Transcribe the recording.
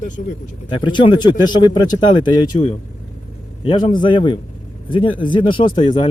Те, що ви хочете. Так при чому не чуть? Те, що ви прочитали, те я й чую. Я ж вам заявив. Згідно шостої загальної.